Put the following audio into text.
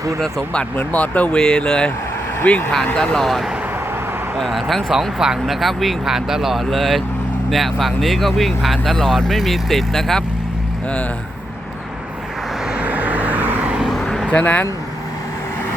คุณสมบัติเหมือนมอเตอร์เวย์เลย วิ่งผ่านตลอด ทั้งสองฝั่งนะครับ วิ่งผ่านตลอดเลยเนี่ยฝั่งนี้ก็วิ่งผ่านตลอดไม่มีติดนะครับ ฉะนั้น